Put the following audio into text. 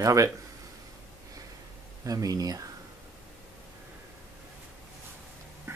We have it. Irminia.